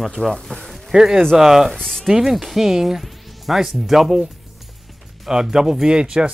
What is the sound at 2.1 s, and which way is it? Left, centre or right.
Speech, centre.